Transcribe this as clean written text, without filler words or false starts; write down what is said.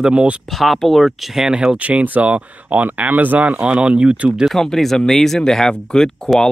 The most popular handheld chainsaw on Amazon and on YouTube. This company is amazing. They have good quality.